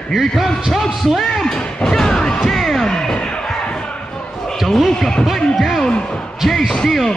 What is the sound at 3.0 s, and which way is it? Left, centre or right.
Slam, centre.